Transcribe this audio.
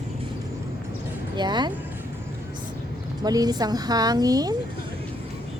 Yan. Malinis ang hangin.